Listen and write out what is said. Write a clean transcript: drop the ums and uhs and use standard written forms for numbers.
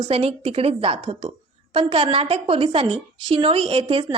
शिवसैनिक तिकडे जात होतो, पण कर्नाटक पोलिसांनी शिनोळी येथेच.